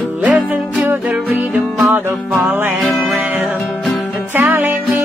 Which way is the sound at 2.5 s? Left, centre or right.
Right.